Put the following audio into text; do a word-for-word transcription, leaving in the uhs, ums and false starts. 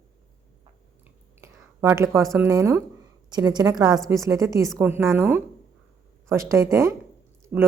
వాటి కోసం నేను చిన్న చిన్న క్రాస్ పీసులు అయితే తీసుకుంటున్నాను. ఫస్ట్ అయితే.